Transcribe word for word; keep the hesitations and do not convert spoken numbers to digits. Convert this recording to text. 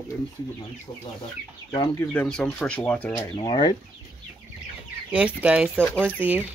Them feed and stuff like that. But I'm giving them some fresh water right now, alright? Yes, guys, so Ozzy.